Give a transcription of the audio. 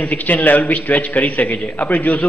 16 level બી stretch કરી શકે છે. આપણે જોશું.